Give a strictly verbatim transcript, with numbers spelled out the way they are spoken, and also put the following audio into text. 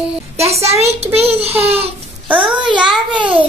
يا سوي كبير هيك. اوه يابي.